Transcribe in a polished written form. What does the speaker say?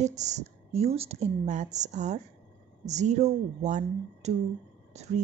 Digits used in maths are 0, 1, 2, 3.